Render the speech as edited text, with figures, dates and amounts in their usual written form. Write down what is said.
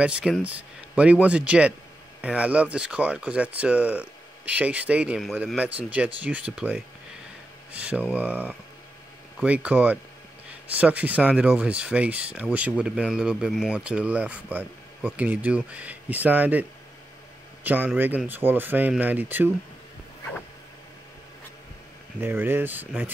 Redskins, but he was a Jet, and I love this card because that's Shea Stadium where the Mets and Jets used to play. So, great card. Sucks he signed it over his face. I wish it would have been a little bit more to the left, but what can you do? He signed it. John Riggins, Hall of Fame, 92. There it is.